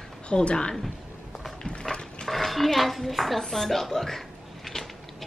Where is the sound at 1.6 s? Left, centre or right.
Left.